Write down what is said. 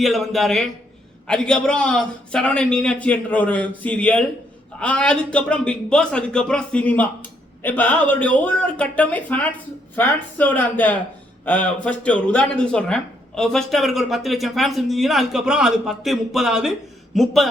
வந்தார். அதுக்கப்புறம் சரவணன் மீனாட்சி என்ற ஒரு சீரியல், அதுக்கப்புறம் பிக் பாஸ், அதுக்கப்புறம் சினிமா. இப்போ அவருடைய ஒவ்வொரு கட்டமே ஃபேன்ஸோட அந்த ஃபர்ஸ்ட் ஒரு உதாரணத்துக்கு சொல்கிறேன். ஃபர்ஸ்ட் அவருக்கு ஒரு 10 லட்சம் ஃபேன்ஸ் இருந்துச்சுன்னா அதுக்கப்புறம் அது 10 30 30.